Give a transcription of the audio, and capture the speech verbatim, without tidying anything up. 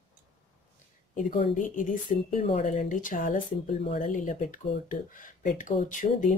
ఇదిగోండి, ఇది simple model అండి, చాలా సింపుల్ మోడల్. ఇలా పెట్టుకోవచ్చు పెట్టుకోవచ్చు. దీని.